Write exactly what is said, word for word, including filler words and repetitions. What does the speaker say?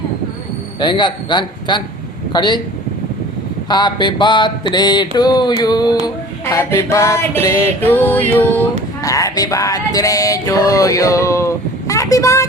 ఏం కాదు, కానీ కానీ కడి. Happy birthday to you, happy birthday to you, happy birthday to you, happy.